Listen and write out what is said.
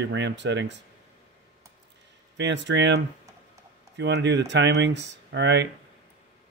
RAM settings. Advanced RAM, if you want to do the timings, all right.